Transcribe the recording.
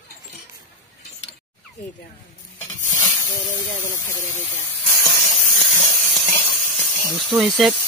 दोस्तों इसे।